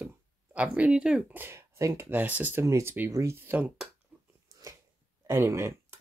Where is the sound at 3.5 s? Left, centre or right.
Right.